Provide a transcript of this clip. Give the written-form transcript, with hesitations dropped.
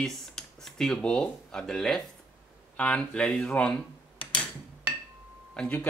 This steel ball at the left and let it run, and you